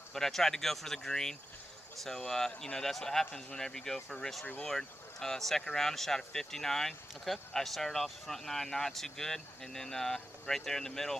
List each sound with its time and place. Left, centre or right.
0.1 s speech: centre
3.3 s speech: left
3.5 s speech: centre